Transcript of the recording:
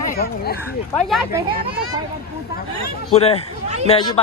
ไปย้ายไปแห่แล้วไปกันปูซา ผู้ใดแม่อยู่